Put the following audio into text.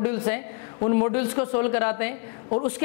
Modules हैं उन modules को सोल्व कराते हैं और उसके।